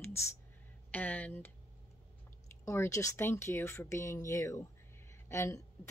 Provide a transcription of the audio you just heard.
And or just thank you for being you. And